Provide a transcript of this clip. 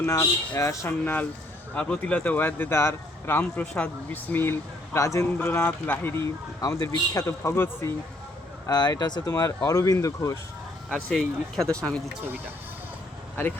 নাথ সান্যাল, প্রীতিলতা ওয়াদ্দেদার, রামপ্রসাদ বিসমিল, রাজেন্দ্রনাথ লাহিড়ী, আমাদের বিখ্যাত ভগৎ সিং, এটা হচ্ছে তোমার অরবিন্দ ঘোষ, আর সেই বিখ্যাত স্বামীজির ছবিটা। আর।